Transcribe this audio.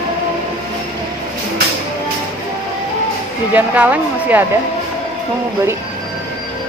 Jajan kaleng masih ada, mau beli.